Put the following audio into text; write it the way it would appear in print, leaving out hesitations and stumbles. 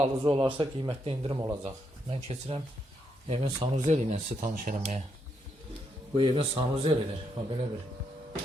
Alıcı olarsa qiymətdə endirim olacaq. Mən keçirəm evin sanuzeli ilə sizi tanış eləməyə. Bu evin sanuzelidir. Bax belə bir.